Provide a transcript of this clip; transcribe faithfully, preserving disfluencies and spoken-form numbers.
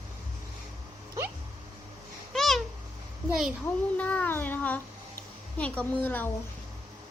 ใหญ่เท่าหน้าเลยนะคะ ใหญ่กว่ามือเรา